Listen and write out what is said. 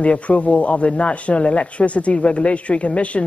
The approval of the National Electricity Regulatory Commission.